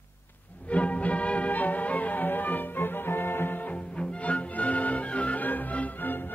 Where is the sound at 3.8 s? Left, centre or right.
Left.